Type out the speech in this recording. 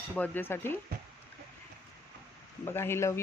बर्थडेसाठी. बघा, हे लव.